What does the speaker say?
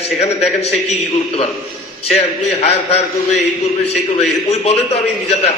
সেখানে দেখেন সে কি কি করতে পারবে। সে employee higher fire করবে, এই করবে, সেই করবে, ওই বলে তো আমি ভিসাটা।